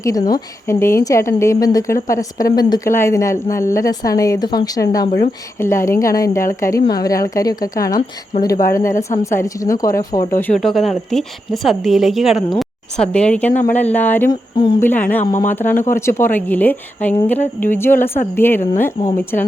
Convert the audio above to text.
ഇരുന്നു. എന്റെയും ചേട്ടന്റെയും ബന്ധുക്കൾ പരസ്പരം ബന്ധുക്കളായതിനാൽ നല്ല രസമാണ്. ഏത് ഫംഗ്ഷൻ ഉണ്ടാകുമ്പോഴും എല്ലാവരെയും കാണാം. എന്റെ ആൾക്കാരെയും അവരെ ആൾക്കാരെയും ഒക്കെ കാണാം. നമ്മൾ ഒരുപാട് നേരം സംസാരിച്ചിരുന്നു. കുറേ ഫോട്ടോഷൂട്ടൊക്കെ നടത്തി. പിന്നെ സദ്യയിലേക്ക് കടന്നു. സദ്യ കഴിക്കാൻ നമ്മളെല്ലാവരും മുമ്പിലാണ്, അമ്മ മാത്രമാണ് കുറച്ച് പുറകിൽ. ഭയങ്കര രുചിയുള്ള സദ്യയായിരുന്നു. മോമിച്ചനാണ്.